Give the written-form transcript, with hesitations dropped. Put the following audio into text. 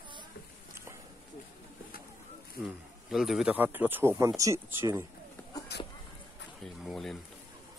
Lal David a kha a chhuak hman chiah chiah a ni. Hei mualin.